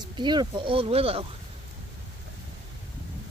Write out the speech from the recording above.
Beautiful old willow.